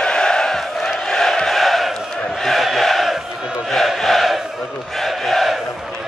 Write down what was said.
Państwa, 1-0 dla Ruchu Chorzów. Bramki.